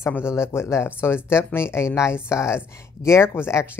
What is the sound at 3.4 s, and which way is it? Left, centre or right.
Speech, centre.